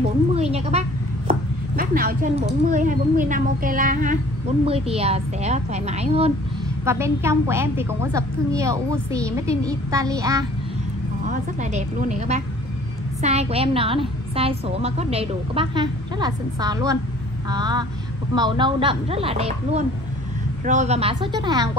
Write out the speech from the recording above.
40 nha các bác. Bác nào chân 40 hay 45 ok la ha. 40 thì sẽ thoải mái hơn. Và bên trong của em thì cũng có dập thương hiệu Gucci made in Italia. Đó, rất là đẹp luôn này các bác. Size của em nó này, size số mà có đầy đủ các bác ha, rất là xịn sò luôn. Đó, một màu nâu đậm rất là đẹp luôn. Rồi và mã số chốt hàng của